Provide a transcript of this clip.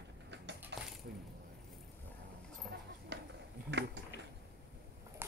そういう意味では、一番最初によく。